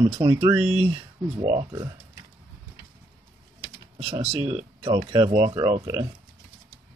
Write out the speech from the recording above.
Number 23. Who's Walker? I'm trying to see. Oh, Kev Walker. Okay.